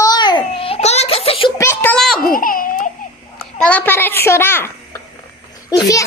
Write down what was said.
Coloca essa chupeta logo! Pra ela parar de chorar. Enfia.